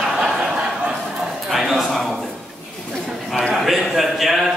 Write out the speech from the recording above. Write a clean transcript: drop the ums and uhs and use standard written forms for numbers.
I know some of them. I read the jazz.